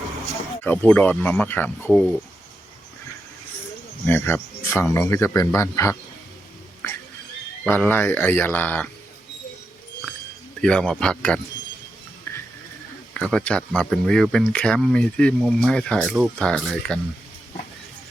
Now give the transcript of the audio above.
เขาภูดอนมามะขามคู่ เนี่ยครับ ฝั่งโน้นก็จะเป็นบ้านพัก บ้านไร่อายาลา ที่เรามาพักกัน เขาก็จัดมาเป็นวิวเป็นแคมป์มีที่มุมให้ถ่ายรูปถ่ายอะไรกัน